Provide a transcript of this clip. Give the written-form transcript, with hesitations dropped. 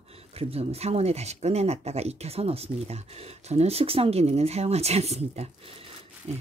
그러면서 상온에 다시 꺼내놨다가 익혀서 넣습니다. 저는 숙성 기능은 사용하지 않습니다.